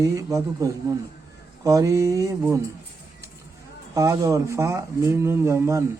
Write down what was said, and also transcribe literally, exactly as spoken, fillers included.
বাতু পেশ বুন, করিবুন। ফা জবর ফা, মিম নুন জবর মান।